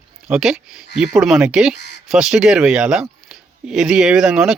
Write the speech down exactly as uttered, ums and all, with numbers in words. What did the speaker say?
Okay, ఇప్పుడు మనకి first gear వేయాలా. ఇది ఏ విధంగానో.